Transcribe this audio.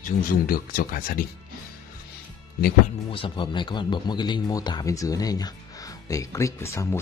Dùng được cho cả gia đình. Nếu các bạn muốn mua sản phẩm này, các bạn bấm vào cái link mô tả bên dưới này nhá, để click và sang mua.